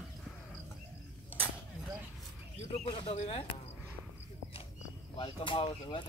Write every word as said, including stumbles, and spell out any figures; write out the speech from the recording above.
YouTube पर कर दोगे मैं भाई कमाओ।